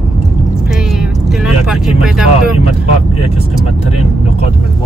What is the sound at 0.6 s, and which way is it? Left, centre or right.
Vehicle, centre.